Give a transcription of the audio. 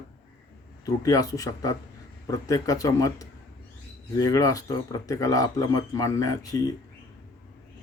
त्रुटी असू शकतात. प्रत्येकाचं मत वेगळं असतं. प्रत्येकाला आपलं मत मांडण्याची.